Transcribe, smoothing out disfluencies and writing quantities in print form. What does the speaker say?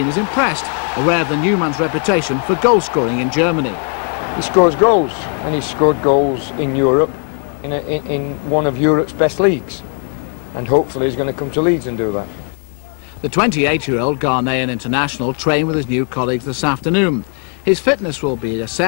Is impressed, aware of the new man's reputation for goal scoring in Germany. He scores goals, and he's scored goals in Europe, in one of Europe's best leagues. And hopefully he's going to come to Leeds and do that. The 28-year-old Ghanaian international trained with his new colleagues this afternoon. His fitness will be assessed.